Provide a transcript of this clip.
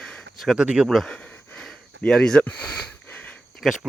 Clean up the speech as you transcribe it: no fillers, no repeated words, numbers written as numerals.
170. Dia reserve. Jika 10.